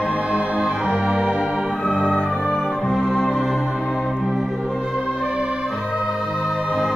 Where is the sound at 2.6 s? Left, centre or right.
Centre.